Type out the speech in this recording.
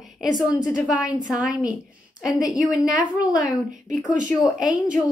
is under divine timing, and that you are never alone because your angels